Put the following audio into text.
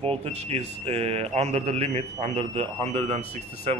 Voltage is under the limit, under the 167.